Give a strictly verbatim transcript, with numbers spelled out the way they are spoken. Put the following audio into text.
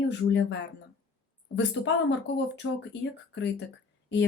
Жуля Верна. Виступала Марко Вовчок і як критик, і як